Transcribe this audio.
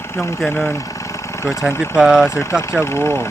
평 되는 그 잔디밭을 깎자고.